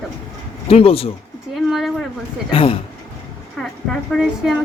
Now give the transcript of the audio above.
তুমি বলছো? যে মজা করে বলছে এটা। হ্যাঁ। হ্যাঁ, তারপরে সে আমাকে।